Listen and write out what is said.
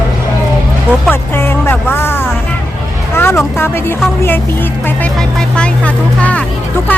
โหเปิดเพลงแบบว่า อ้าวหลวงตาไปที่ห้อง VIP ไปไปไปไปไปค่ะทุกค่ะทุกค่ะ.